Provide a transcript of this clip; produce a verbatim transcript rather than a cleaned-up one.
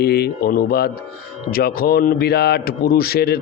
অনুবাদ: যখন বিরাট পুরুষের।